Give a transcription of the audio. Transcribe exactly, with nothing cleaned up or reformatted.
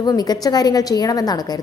മികച്ച കാര്യങ്ങൾ ചെയ്യണമെന്നാണ് കരുതുന്നത്.